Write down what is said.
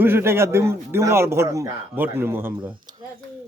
200 টাকা দিমু আর ভোট নেবো আমরা।